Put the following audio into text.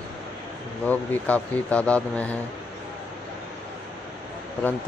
लोग भी काफ़ी तादाद में हैं, परंतु।